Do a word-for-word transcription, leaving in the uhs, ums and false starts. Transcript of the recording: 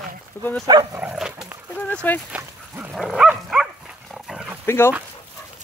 We're going this way. We're going this way. Bingo.